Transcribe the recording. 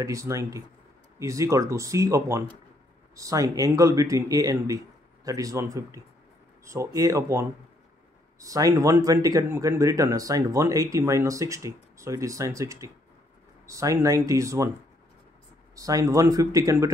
That is 90, is equal to C upon sine angle between A and B, that is 150. So A upon sine 120 can be written as sine 180 minus 60, so it is sine 60. Sine 90 is 1. Sine 150 can be